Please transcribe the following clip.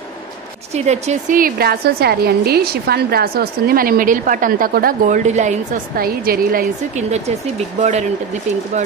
Next ఇది వచ్చేసి brasso sari అండి. షిఫాన్ బ్రాసో వస్తుంది. మన మిడిల్ పార్ట్ అంతా కూడా గోల్డ్ లైన్స్ వస్తాయి, జెరీ లైన్స్. కింద వచ్చేసి బిగ్ బార్డర్ ఉంటుంది, పింక్ బార్డర్.